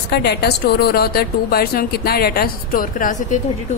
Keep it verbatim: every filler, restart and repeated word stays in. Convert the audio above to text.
का data store हो रहा होता है। टू बाइट्स में हम कितना डाटा स्टोर करा सकते हैं, थर्टी टू।